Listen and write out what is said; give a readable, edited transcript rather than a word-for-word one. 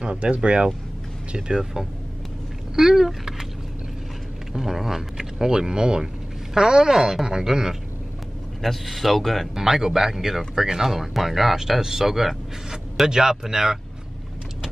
Oh, there's Brielle. She's beautiful. Oh my god. Holy moly. Holy moly. Oh my goodness. That's so good. I might go back and get a freaking another one. Oh my gosh, that is so good. Good job, Panera.